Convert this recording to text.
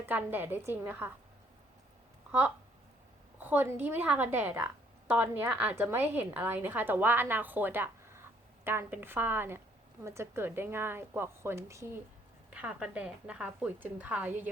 กันแดดได้จริงนะคะ เพราะ คนที่ไม่ทากันแดดอะตอนนี้อาจจะไม่เห็นอะไรนะคะ แต่ว่าอนาคตอะ การเป็นฝ้าเนี่ยมันจะเกิดได้ง่ายกว่าคนที่ทากันแดดนะคะ ปุ๋ยจึงทาเยอะๆ